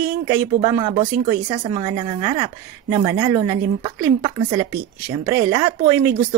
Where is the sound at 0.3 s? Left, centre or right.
Centre.